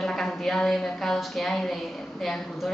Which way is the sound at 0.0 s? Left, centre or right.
Centre.